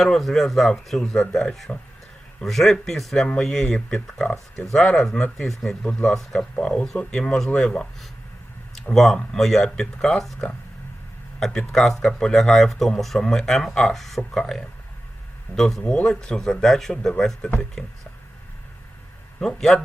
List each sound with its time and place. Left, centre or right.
0.0 s a man's voice: centre
11.3 s speech: centre
15.8 s speech: centre
19.4 s speech: centre